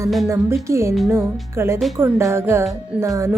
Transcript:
ನನ್ನ ನಂಬಿಕೆಯನ್ನು ಕಳೆದುಕೊಂಡಾಗ ನಾನು.